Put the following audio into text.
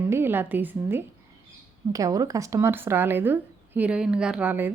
ఇలా తీసింది. ఇంకెవరు కస్టమర్స్ రాలేదు, హీరోయిన్ గారు రాలేదు.